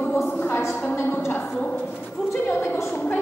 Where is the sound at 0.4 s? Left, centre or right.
Left.